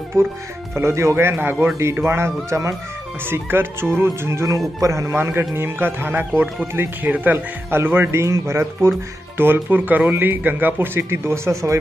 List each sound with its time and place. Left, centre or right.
0.2 s speech: right
9.4 s speech: right